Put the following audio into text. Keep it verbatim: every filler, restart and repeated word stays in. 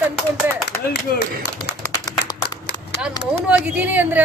ಅನ್ಕೊಂಡ್ರೆ, ನಾನು ಮೌನವಾಗಿದ್ದೀನಿ ಅಂದ್ರೆ.